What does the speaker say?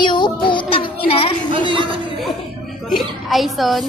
You, putang ina. Aison.